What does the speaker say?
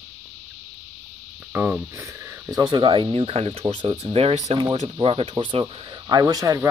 He's also got a new kind of torso. It's very similar to the Piraka torso. I wish I had